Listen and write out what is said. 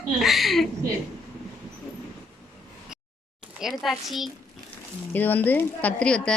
எடுத்தாச்சு. இது வந்து கத்திரி வத்த.